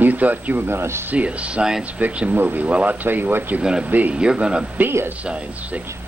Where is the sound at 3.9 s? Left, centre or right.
Right.